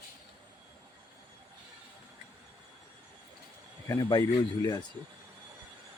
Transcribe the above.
এখানে বাইরেও ঝুলে আছে।